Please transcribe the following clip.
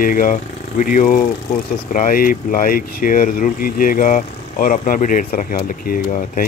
Video को subscribe, like, share ज़रूर कीजिएगा और अपना भी ढेर सारा ख्याल रखिएगा। Thank.